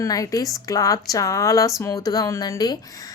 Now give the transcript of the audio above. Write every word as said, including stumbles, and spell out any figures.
Nighties cloth చాలా స్మూత్గా ఉందండి.